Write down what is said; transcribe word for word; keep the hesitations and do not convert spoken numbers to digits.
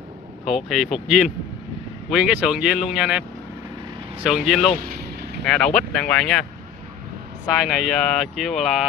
Phuộc thì phuộc zin, nguyên cái sườn zin luôn nha anh em, sườn zin luôn nè, đậu bích đàng hoàng nha. Size này uh, kêu là.